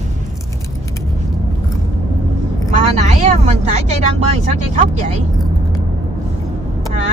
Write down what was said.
Mà hồi nãy mình nãy Chay đang bơi sao Chay khóc vậy? Hả?